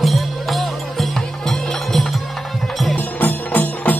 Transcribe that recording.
(no speech)